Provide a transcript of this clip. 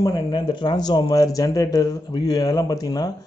என்ன, இந்த transformer, generator அதெல்லாம் பார்த்தீங்கன்னா.